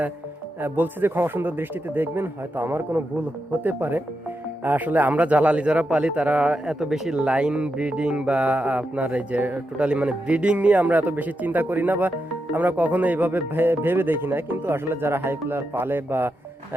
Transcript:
বলছি যে ক্ষমা সুন্দর দৃষ্টিতে দেখবেন, হয়তো আমার কোনো ভুল হতে পারে। আসলে আমরা জালালি যারা পালি তারা এত বেশি লাইন ব্রিডিং বা আপনার এই যে টোটালি মানে ব্রিডিং নিয়ে আমরা এত বেশি চিন্তা করি না, বা আমরা কখনো এইভাবে ভেবে দেখি না। কিন্তু আসলে যারা হাই ফ্লায়ার পালে বা